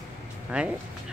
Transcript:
Đấy.